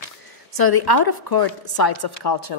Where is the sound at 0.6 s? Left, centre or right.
Left.